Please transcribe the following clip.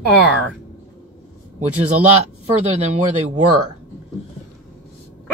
are, which is a lot further than where they were.